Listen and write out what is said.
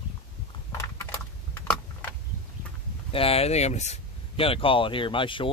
Yeah, I think I'm just gonna call it here. My shoulder.